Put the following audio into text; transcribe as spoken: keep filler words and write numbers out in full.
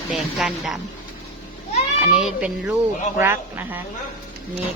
แดงก้านดำ อันนี้เป็นลูกรักนะคะ นี่